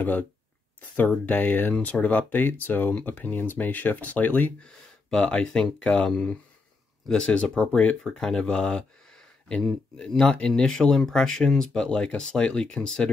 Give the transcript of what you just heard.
Of a third day in sort of update, so opinions may shift slightly, but I think this is appropriate for kind of a, not initial impressions, but like a slightly considered.